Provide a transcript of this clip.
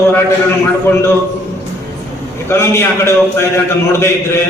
ಹೋರಾಟಗಳನ್ನು ಮಾಡಿಕೊಂಡು ಎಕಾನಮಿ ಆ ಕಡೆ ಹೋಗ್ತಾ ಇದೆ ಅಂತ ನೋಡದೇ ಇದ್ರೆ.